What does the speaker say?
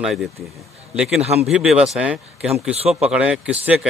सुनाई देती हैं, लेकिन हम भी बेबस हैं कि हम किसको पकड़ें, किससे कहें।